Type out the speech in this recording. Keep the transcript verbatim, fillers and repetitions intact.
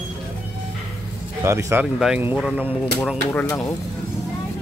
Sari-saring daing mura ng murang-mura lang, oh.